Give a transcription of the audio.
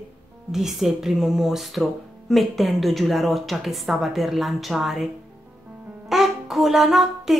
Disse il primo mostro, mettendo giù la roccia che stava per lanciare. Ecco la notte.